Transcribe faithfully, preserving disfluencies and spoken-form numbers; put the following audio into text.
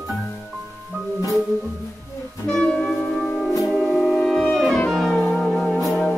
(no speech)